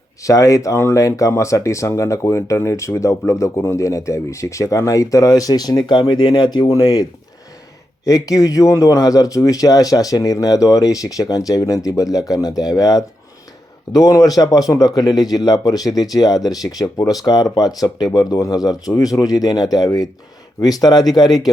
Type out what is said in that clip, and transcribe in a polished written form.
शाळेत ऑनलाईन कामासाठी संगणक व इंटरनेट सुविधा उपलब्ध करून देण्यात यावी. शिक्षकांना इतर अशैक्षणिक कामे देण्यात येऊ नयेत. 21 जून 2024च्या शासन निर्णयाद्वारे शिक्षकांच्या विनंती बदल्या करण्यात याव्यात. 2 वर्षापासून रखडलेले जिल्हा परिषदेचे आदर्श शिक्षक पुरस्कार 5 सप्टेंबर 2024 रोजी देण्यात यावेत. विस्तार अधिकारी.